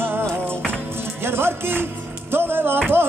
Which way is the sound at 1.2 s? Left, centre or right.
Right.